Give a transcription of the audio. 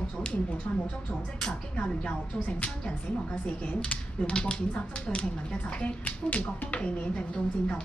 早前胡塞武裝組織襲擊阿聯酋，造成3人死亡嘅事件。聯合國譴責針對平民嘅襲擊，呼籲各方避免令到戰鬥。